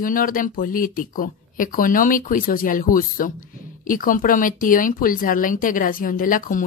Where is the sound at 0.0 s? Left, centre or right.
Left.